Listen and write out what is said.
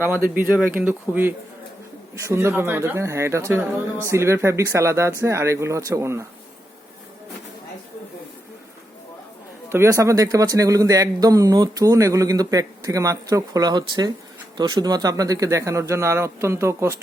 আমাদের বিজয় ভাই কিন্তু খুবই সুন্দরভাবে আমাদেরকে, হ্যাঁ এটা হচ্ছে সিলভার ফ্যাব্রিক্স আলাদা আছে, আর এগুলো হচ্ছে ওড়না। তো ভিউয়ার্স আপনারা দেখতে পাচ্ছেন এগুলো কিন্তু একদম নতুন, এগুলো কিন্তু প্যাক থেকে মাত্র খোলা হচ্ছে। তো শুধুমাত্র আপনাদেরকে দেখানোর জন্য, আর অত্যন্ত কষ্ট।